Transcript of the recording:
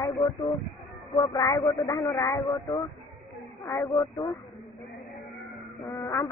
I go to Kopra, I go to Dhanora, I go to.